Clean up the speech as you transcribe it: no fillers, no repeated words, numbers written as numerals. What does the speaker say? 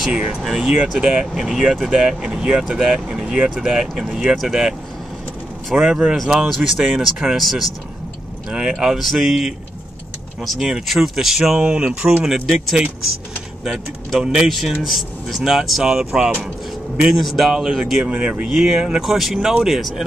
Year, and a year after that, and a year after that, and a year after that, and a year after that, and a year after that, forever, as long as we stay in this current system. All right, obviously, once again, the truth that's shown and proven that dictates that donations does not solve the problem. Business dollars are given every year, and of course you know this. And